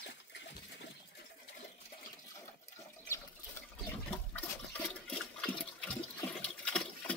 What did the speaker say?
(no speech)